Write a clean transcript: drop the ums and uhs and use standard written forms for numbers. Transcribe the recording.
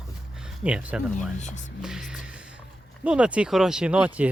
Ні, все нормально. Ні, щас вместе. Ну, на цій хорошій ноті.